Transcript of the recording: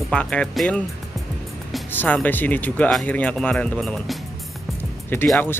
Paketin sampai sini juga akhirnya kemarin teman-teman. Jadi aku